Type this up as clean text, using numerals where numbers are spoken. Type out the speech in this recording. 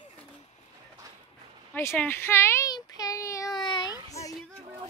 Are you saying hi, Pennywise? Are you the real